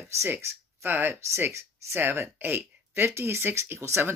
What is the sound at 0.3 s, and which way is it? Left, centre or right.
Speech, right.